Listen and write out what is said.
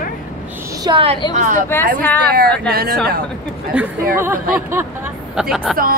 Shut It was the best half of that song. No. I was there for like 6 songs.